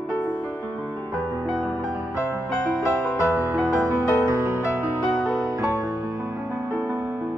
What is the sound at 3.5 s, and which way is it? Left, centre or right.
Music, right.